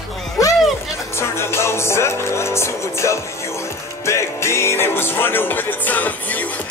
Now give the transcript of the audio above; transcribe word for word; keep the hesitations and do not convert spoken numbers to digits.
Woo! Turn the lows up to a W. Back then it was running with a ton of you.